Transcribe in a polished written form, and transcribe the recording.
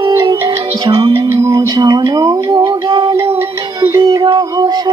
জন্ম জনম গেল বিরহ।